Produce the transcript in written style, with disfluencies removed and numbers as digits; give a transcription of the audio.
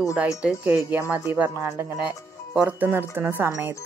ചൂടായിട്ട് കഴുകിയാൽ മതി പറഞ്ഞുകൊണ്ട് ഇങ്ങനെ പുറത്ത് നിർത്തുന്ന സമയത്ത്.